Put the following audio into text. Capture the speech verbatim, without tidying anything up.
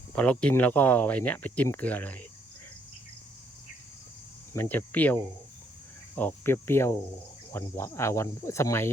พอเรากินเราก็ไอ้เนี้ยไปจิ้มเกลือเลย มันจะเปรี้ยว ออกเปรี้ยวๆหวานหวานวันสมัย